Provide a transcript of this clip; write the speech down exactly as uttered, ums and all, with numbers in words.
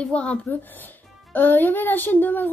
Voir un peu. Euh, il y avait la chaîne de ma